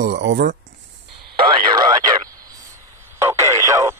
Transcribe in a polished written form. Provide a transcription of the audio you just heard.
Over. Roger, roger. Okay, so.